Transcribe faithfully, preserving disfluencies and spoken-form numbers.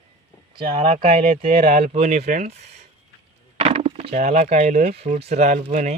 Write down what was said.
చాలా కాయలు అయితే రాలిపోయినాయి ఫ్రెండ్స్. చాలా కాయలు ఫ్రూట్స్ రాలిపోయినాయి.